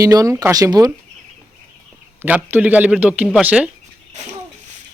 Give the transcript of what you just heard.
Union Kashimpur, Gabtali Kalipur দক্ষিণ পাশে।